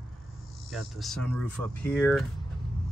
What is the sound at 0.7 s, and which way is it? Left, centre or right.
Speech, centre.